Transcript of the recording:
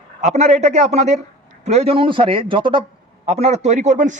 আপনারা এটাকে আপনাদের প্রয়োজন অনুসারে যতটা আপনারা তৈরি করবেন।